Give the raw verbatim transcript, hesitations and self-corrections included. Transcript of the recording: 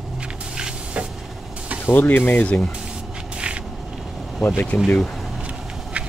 Totally amazing what they can do.